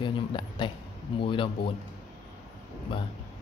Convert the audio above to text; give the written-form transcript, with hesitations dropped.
ខ្ញុំដាក់តេស្ត1ដល់9បាទ។